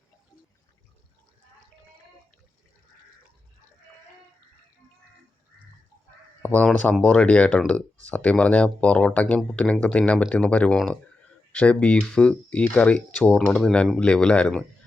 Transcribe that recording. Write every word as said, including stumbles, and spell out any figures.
അപ്പോൾ നമ്മുടെ സംഭവം റെഡി ആയിട്ടുണ്ട്. സത്യം പറഞ്ഞാൽ പൊറോട്ടയ്ക്കും പുട്ടിനൊക്കെ തിന്നാൻ പറ്റുന്ന പരുവമാണ്. പക്ഷേ ബീഫ് ഈ കറി ചോറിനോട് തിന്നാൻ ലെവലായിരുന്നു.